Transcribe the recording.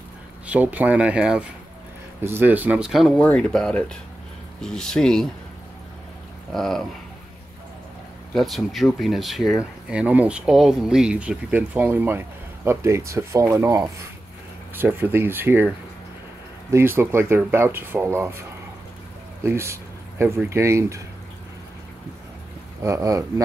Sole plant I have is this, and I was kind of worried about it. As you see, got some droopiness here, and almost all the leaves, if you've been following my updates, have fallen off, except for these here. These look like they're about to fall off. These have regained.